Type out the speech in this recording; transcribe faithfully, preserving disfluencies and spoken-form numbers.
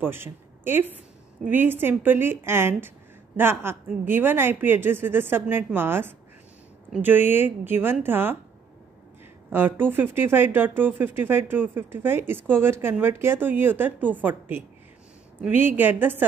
Portion. If we simply and the given I P address with the subnet mask, जो ये given था two fifty five dot two fifty five two fifty five, इसको अगर convert किया तो ये होता है two forty. We get the.